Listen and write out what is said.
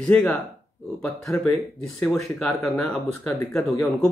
भेजेगा पत्थर पे, जिससे वो शिकार करना अब उसका दिक्कत हो गया, उनको।